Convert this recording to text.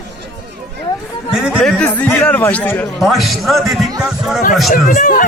Beni Hep de sizinkiler başlıyor. Başla dedikten sonra başlıyoruz.